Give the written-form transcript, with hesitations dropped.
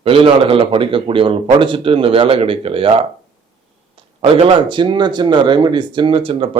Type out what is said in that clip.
வெளிநாடுகளில் படிக்கக்கூடியவர்கள் படிச்சுட்டு இன்னும் வேலை கிடைக்கலையா? அதுக்கெல்லாம் சின்ன சின்ன ரெமிடிஸ், சின்ன சின்ன.